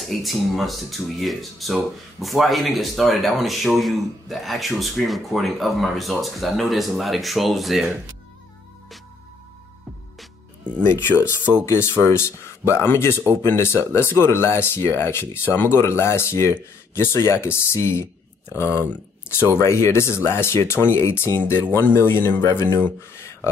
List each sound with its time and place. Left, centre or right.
0.0 s speech: centre
10.9 s speech: left